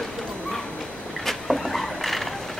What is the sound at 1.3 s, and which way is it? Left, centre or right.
Vehicle, centre.